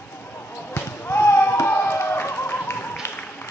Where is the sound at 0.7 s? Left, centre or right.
Left.